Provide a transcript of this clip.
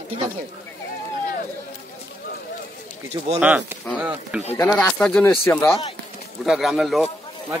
ঠিক আছে, কিছু বলো। এখানে রাস্তার জন্য এসেছি আমরা, গোটা গ্রামের লোক।